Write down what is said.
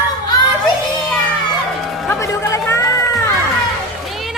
เข้าไปดูกันเลยค่ะ นี่